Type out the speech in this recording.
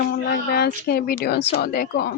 কেমন লাগবে আজকের ভিডিও? সো দেখো।